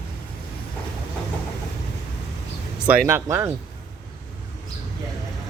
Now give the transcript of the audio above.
ใส่หนักมั้ง